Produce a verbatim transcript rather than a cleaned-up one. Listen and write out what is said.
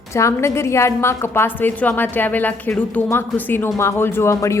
જામનગર યાર્ડમાં કપાસ વેચવા માટે આવેલા ખેડૂતોમાં ખુશીનો માહોલ જોવા મળ્યો.